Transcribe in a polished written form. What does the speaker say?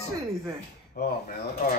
Anything. Oh man! All right.